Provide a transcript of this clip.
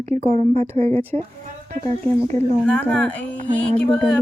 গরম ভাত হয়ে গেছে, তো কাকি আমাকে লঙ্কা আর আলু।